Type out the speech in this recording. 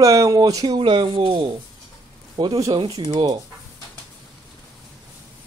靚喎，超靚喎，我都想住喎。